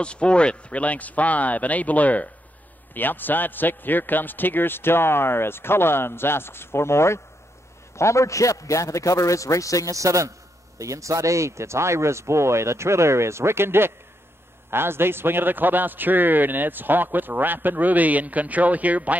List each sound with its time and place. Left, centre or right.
0.0 s a man's voice: centre; by 9.8 s left
9.8 s a man's voice: right